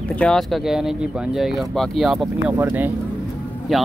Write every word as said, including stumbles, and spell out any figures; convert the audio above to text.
पचास का कहने की बन जाएगा, बाकी आप अपनी ऑफ़र दें। यहाँ।